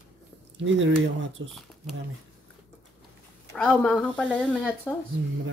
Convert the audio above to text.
Hindi nilagyan ko hot sauce. Marami. Oh, maanghang pala yun. May hot sauce. Marami.